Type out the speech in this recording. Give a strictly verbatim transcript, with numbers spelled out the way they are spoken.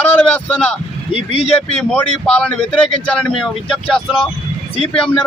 వేస్తున్న ఈ బీజేపీ మోడీ పాలన వ్యతిరేకించాలని మేము విజ్ఞప్తి చేస్తున్నాం. సిపిఎం.